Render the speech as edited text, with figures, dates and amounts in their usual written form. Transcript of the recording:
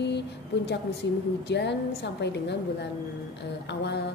Puncak musim hujan sampai dengan bulan awal.